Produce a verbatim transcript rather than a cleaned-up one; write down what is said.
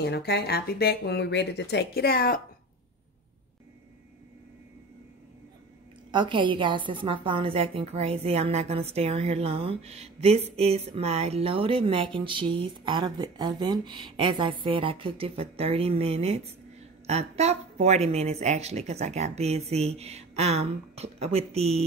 Okay, I'll be back when we're ready to take it out. Okay, you guys, since my phone is acting crazy, I'm not gonna stay on here long. This is my loaded mac and cheese out of the oven. As I said, I cooked it for thirty minutes, uh, about forty minutes actually, 'cause I got busy, um, with the